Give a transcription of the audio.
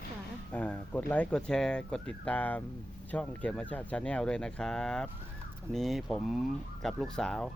ค่ะ กดไลค์กดแชร์กดติดตามช่องเขมชาติ Channel ด้วยนะครับวันนี้ผมกับลูกสาว